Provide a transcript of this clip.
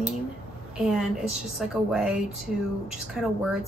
And it's just like a way to just kind of word.